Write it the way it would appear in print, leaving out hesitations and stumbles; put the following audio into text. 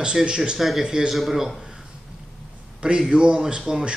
На следующих стадиях я изобрел приемы, с помощью